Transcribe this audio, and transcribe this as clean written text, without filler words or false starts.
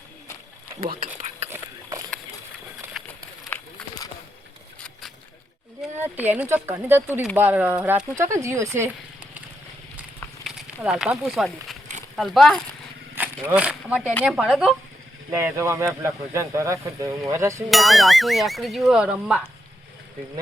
ટેનું ચોક ઘણી જતું રહ્યું બાર, રાતનું ચોક જીયો છે. લાલપા પૂછવા દે. લાલપા, અમાર ટેનિયમ ભાડે તો. લે, એ તો અમે પેલા ખુજન તો રાખો તો હું હરસ. રાતનું એકલી જીવો રમવા.